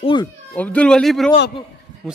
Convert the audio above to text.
अब्दुल वली bro आपको।